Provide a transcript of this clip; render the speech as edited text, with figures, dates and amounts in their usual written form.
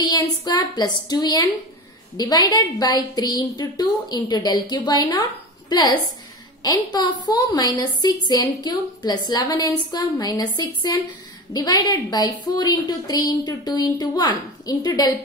3n square plus 2n divided by 3 into 2 into del cube y naught plus n power 4 minus 6n cube plus 11n square minus 6n divided by 4 into 3 into 2 into 1 into del.